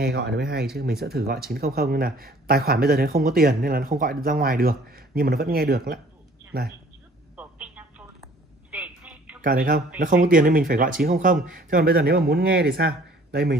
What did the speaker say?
Nghe gọi nó mới hay chứ. Mình sẽ thử gọi 900 như là tài khoản bây giờ nó không có tiền nên là nó không gọi ra ngoài được, nhưng mà nó vẫn nghe được lại. Này. Cả thấy không? Nó không có tiền nên mình phải gọi 900. Thế còn bây giờ nếu mà muốn nghe thì sao? Đây mình.